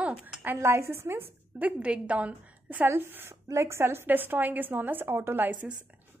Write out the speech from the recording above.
And lysis means the breakdown. Self-destroying is known as autolysis.